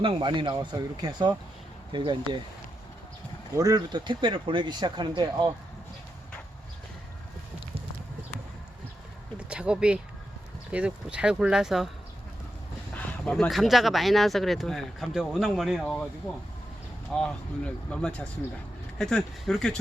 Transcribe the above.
워낙 많이 나와서 이렇게 해서 저희가 이제 월요일부터 택배를 보내기 시작하는데 그래도 작업이 그래도 잘 골라서 그래도 감자가 만만치 않습니다. 많이 나와서 그래도. 네, 감자가 워낙 많이 나와가지고 오늘 만만치 않습니다. 하여튼 이렇게.